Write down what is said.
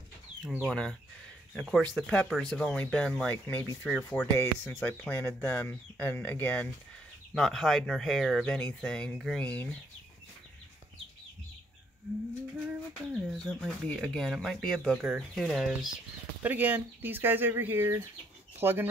And of course the peppers have only been like maybe 3 or 4 days since I planted them. And again, not hiding her hair of anything green. I wonder what that is. That might be, again, it might be a booger. Who knows? But again, these guys over here plugging.